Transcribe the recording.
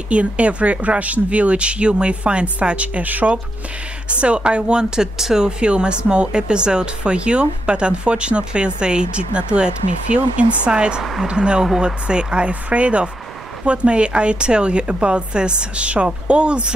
In every Russian village you may find such a shop. So I wanted to film a small episode for you, but unfortunately they did not let me film inside. I don't know what they are afraid of. What may I tell you about this shop? All